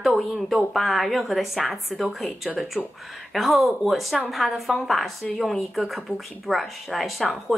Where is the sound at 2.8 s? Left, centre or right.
Right.